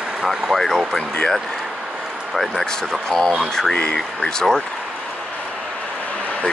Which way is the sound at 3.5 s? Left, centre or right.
Centre.